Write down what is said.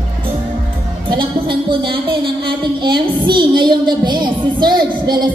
Palakpakan po natin ang ating MC ngayong gabi, si Serge de la